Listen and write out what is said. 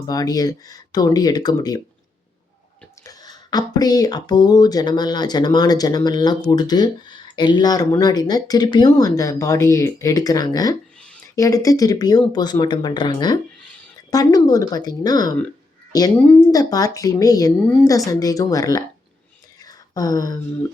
பாடியை தோண்டி எடுக்க முடியும். அப்படி அப்போது ஜனமெல்லாம் ஜனமான ஜனமெல்லாம் கூடுது. எல்லாரும் முன்னாடி தான் திருப்பியும் அந்த பாடியை எடுக்கிறாங்க. எடுத்து திருப்பியும் போஸ்ட்மார்ட்டம் பண்ணுறாங்க. பண்ணும்போது பார்த்திங்கன்னா எந்த பார்ட்லேயுமே எந்த சந்தேகமும் வரல.